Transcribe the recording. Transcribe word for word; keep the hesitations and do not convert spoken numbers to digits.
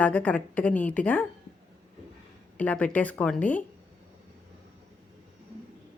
ఇలాగ కరెక్ట్గా నీట్గా ఇలా పెట్టేసుకోండి.